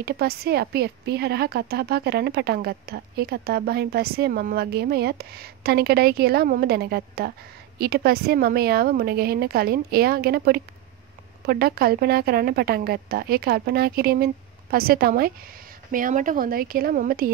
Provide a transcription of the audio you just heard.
ඊට පස්සේ අපි FB හරහා කතා බහ කරන්න පටන් ගත්තා. ඒ කතා බහෙන් පස්සේ මම වගේම එයත් තනිකඩයි කියලා මම දැනගත්තා. ඊට පස්සේ මම එයාව මුණ ගැහෙන්න කලින් එයා ගැන පොඩ්ඩක් කල්පනා කරන්න පටන් ගත්තා. ඒ කල්පනා කිරීමෙන් පස්සේ තමයි මෙයා මට හොඳයි කියලා මම.